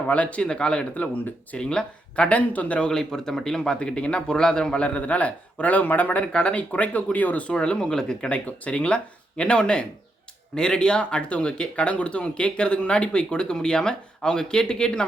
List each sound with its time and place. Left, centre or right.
0.1 s a man's voice: left
0.4 s speech: left
0.9 s a man's voice: left
1.5 s speech: left
2.8 s a man's voice: centre
4.9 s a man's voice: left
6.3 s a man's voice: left
7.4 s speech: left
8.3 s a man's voice: left